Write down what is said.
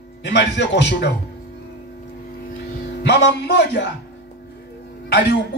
Nimalizie kwa ushuhuda huu. Mama mmoja aliugua.